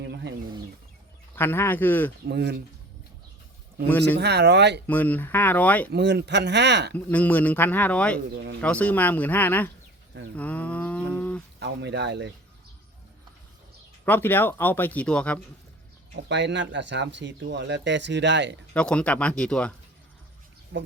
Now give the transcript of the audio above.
มาให้10,000 1,500คือ หมื่น หมื่นหนึ่ง 1500 10,500 11,500 11,500 เออตัวนั้น เราซื้อมา15,000นะ เออ อ๋อ มันเอาไม่ได้เลย รอบที่แล้วเอาไปกี่ตัวครับ เอาไปนัดละสามสี่ตัว แล้วแต่ซื้อได้ เราขนกลับมากี่ตัว